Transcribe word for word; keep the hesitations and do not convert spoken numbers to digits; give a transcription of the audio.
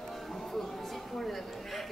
Faut aussi pour le.